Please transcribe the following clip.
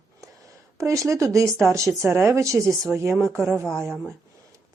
Прийшли туди й старші царевичі зі своїми короваями.